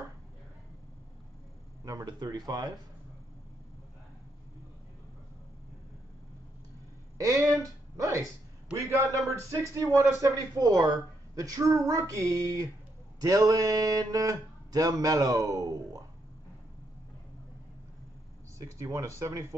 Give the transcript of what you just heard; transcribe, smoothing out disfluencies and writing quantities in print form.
Number to 35. And, nice. We got numbered 61 of 74, the true rookie, Dylan DeMelo. 61 of 74.